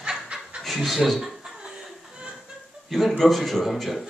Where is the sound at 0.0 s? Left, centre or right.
Centre.